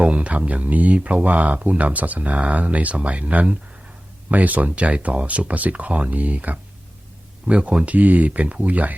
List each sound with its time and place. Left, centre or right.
0.0 s speech: centre